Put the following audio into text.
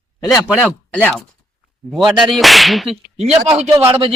એટલે પડ્યા, એટલે ગોડારી એક ભૂલ થઈ. અહીંયા પાછું જો વાળ.